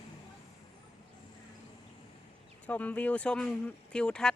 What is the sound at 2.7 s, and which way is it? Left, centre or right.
Speech, centre.